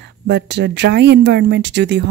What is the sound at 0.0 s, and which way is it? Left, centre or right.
Speech, right.